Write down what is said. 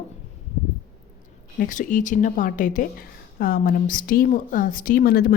Next ఈ చిన్న part అయితే మనం స్టీమ్ అన్నది.